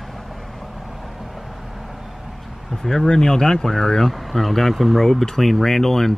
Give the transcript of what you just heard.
If you're ever in the Algonquin area, on Algonquin Road between Randall and